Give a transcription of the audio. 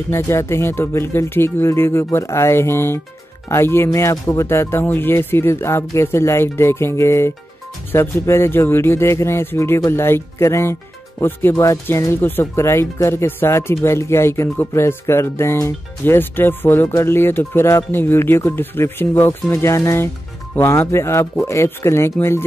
देखना चाहते हैं तो बिल्कुल ठीक वीडियो के ऊपर आए हैं। आइए मैं आपको बताता हूँ ये सीरीज़ आप कैसे लाइव देखेंगे। सबसे पहले जो वीडियो देख रहे हैं इस वीडियो को लाइक करें, उसके बाद चैनल को सब्सक्राइब करके साथ ही बेल के आइकन को प्रेस कर दें। ये स्टेप फॉलो कर लिए तो फिर आपने वीडियो को डिस्क्रिप्शन बॉक्स में जाना है, वहाँ पे आपको ऐप्स का लिंक मिल।